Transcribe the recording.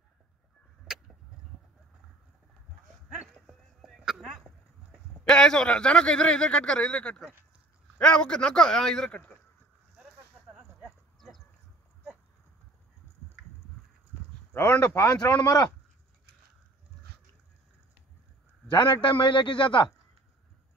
ए ऐसा जाना इधर इधर कट कर, इधर कट कर। ए वो नको, हाँ इधर कट कर। राउंड 5 राउंड मारा। जाने के टाइम मैं लेके जाता।